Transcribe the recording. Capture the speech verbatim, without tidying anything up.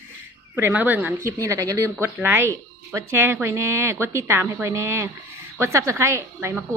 ผู้ใดมาเบิ่งอันคลิปนี้แล้วก็อย่าลืมกดไลค์กดแชร์ให้ค่อยแน่ กดติดตามให้ค่อยแน่ กด subscribe ใบมะกรูด.